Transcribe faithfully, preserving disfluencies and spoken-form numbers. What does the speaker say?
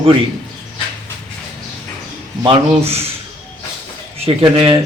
করি মানুষ সেখানে।